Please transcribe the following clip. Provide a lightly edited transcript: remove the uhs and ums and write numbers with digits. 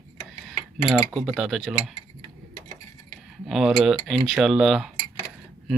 मैं आपको बताता चलूँ। और इंशाअल्लाह।